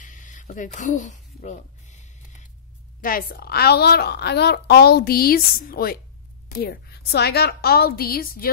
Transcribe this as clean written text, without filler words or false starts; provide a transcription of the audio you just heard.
Okay, cool, bro. Guys, I got all these. Wait, here. So I got all these.